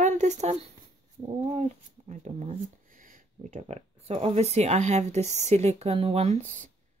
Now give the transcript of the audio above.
This time. Well, I don't mind, whichever. So obviously I have the silicone ones.